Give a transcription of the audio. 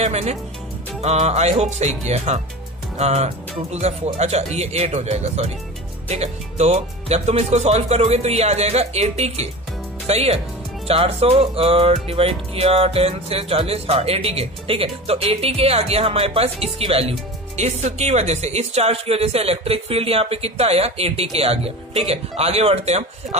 मैंने, I hope सही किया है, हाँ 2 2 4, अच्छा ये 8 हो जाएगा, सॉरी, ठीक है। तो जब तुम इसको सॉल्व करोगे तो ये आ जाएगा 80K, सही है। 400 डिवाइड किया 10 से 40, हाँ 80K, ठीक है। तो 80K आ गया हमारे पास इसकी वैल्यू। इसकी वजह से, इस चार्ज की वजह से इलेक्ट्रिक फील्ड यहाँ पे कितना आया, 80K आ गया, ठीक है। आगे बढ़ते हैं हम।